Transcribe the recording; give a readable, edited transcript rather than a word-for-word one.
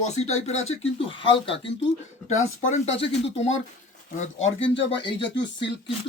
Glossy টাইপের আছে, কিন্তু হালকা, কিন্তু ট্রান্সপারেন্ট আছে, কিন্তু তোমার অর্গেঞ্জা বা এই জাতীয় সিল্ক কিন্তু।